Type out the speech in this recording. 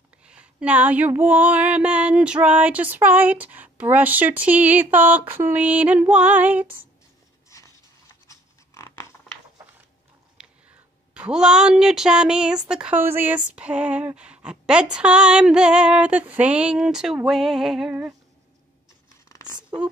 Now you're warm and dry just right. Brush your teeth all clean and white. Pull on your jammies, the coziest pair. At bedtime they're the thing to wear.